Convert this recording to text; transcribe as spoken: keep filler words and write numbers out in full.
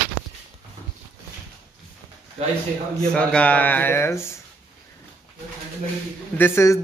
Guys, ये So guys, this is.